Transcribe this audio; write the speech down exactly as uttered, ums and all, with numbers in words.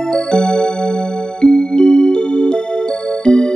(no speech)